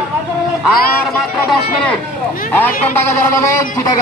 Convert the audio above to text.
আর মাত্র 10 মিনিট, 1 ঘন্টা যারা যাবেন।